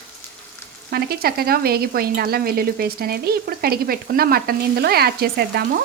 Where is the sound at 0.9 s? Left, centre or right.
Right.